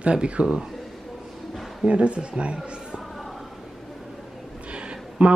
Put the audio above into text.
That'd be cool. Yeah, this is nice. My